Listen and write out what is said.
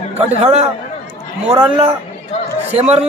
कटघड़ा, मोरल्ला, सेमरला।